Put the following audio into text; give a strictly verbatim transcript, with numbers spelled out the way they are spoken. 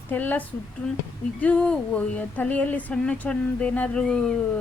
ಅಷ್ಟೆಲ್ಲ ಸುಟ್ಟರು ಇದು ತಲೆಯಲ್ಲಿ ಸಣ್ಣ ಸಣ್ಣದೇನಾದರೂ.